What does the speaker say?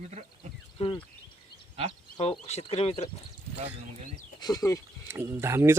मित्र. हो, शेतकरी मित्र. धामणीचा.